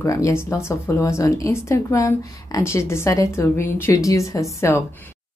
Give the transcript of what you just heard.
Yes, lots of followers on Instagram, and she's decided to reintroduce herself.